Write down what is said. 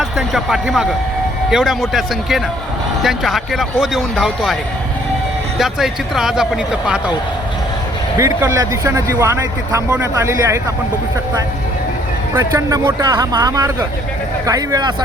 त्यांच्या पाठीमागं एवढ्या मोठ्या संख्येनं त्यांच्या हाकेला ओ देऊन धावतो आहे. त्याचं हे चित्र आज आपण इथं पाहत आहोत. बीडकडल्या दिशेनं जी वाहनं आहेत ती थांबवण्यात आलेली आहेत. आपण बघू शकताय, प्रचंड मोठा हा महामार्ग काही वेळासाठी.